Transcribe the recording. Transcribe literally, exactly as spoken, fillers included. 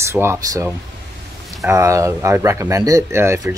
Swap. So uh, I'd recommend it uh, if you're